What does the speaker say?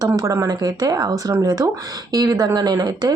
కూడా మనకైతే అవసరం లేదు. ఈ విధంగా నేనైతే.